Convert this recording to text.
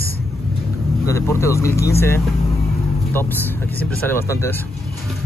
De Deporte 2015. Tops. Aquí siempre sale bastante eso.